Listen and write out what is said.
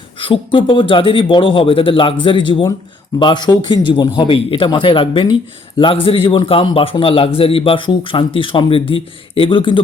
শুক্র পর্বত যাদেরই বড় হবে তাদের লাক্সারি জীবন বা শৌখিন জীবন হবেই, এটা মাথায় রাখবেনই। লাক্সারি জীবন, কাম বাসনা, লাক্সারি বা সুখ শান্তি সমৃদ্ধি, এগুলো কিন্তু।